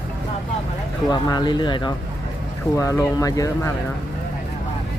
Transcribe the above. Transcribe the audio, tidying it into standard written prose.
ทัวร์มาเรื่อยๆเนาะ ทัวร์ลงมาเยอะมากเลยเนาะ